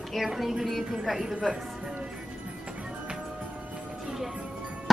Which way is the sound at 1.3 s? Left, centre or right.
Right.